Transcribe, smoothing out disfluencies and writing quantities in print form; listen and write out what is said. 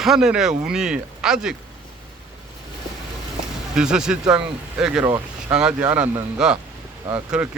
하늘의 운이 아직 비서실장에게로 향하지 않았는가, 그렇게.